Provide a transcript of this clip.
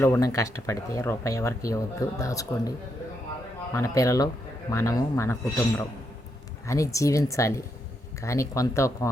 ఉండడం కష్టపడితే రూపాయి ఎవరికి ఇవ్వద్దు, దాచుకోండి. మన పిల్లలు, మనము, మన కుటుంబం అని జీవించాలి. కానీ కొంత.